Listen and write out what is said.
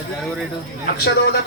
అక్షదోదక.